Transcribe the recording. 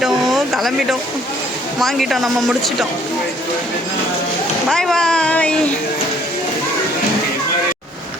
கிளம்பிட்டோம், வாங்கிட்டோம், நம்ம முடிச்சிட்டோம். பாய் பாய்.